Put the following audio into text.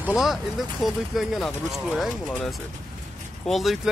Bular endi qo'lda yuklangan axir, ручной bular narsa. Qo'lda.